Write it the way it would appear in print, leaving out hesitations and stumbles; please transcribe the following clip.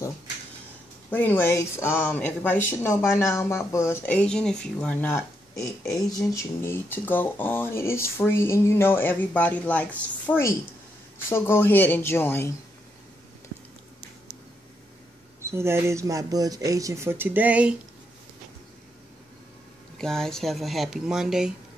But anyways, everybody should know by now about BzzAgent. If you are not an agent, you need to go on. It is free, and you know everybody likes free. So go ahead and join. So that is my BzzAgent for today. You guys have a happy Monday.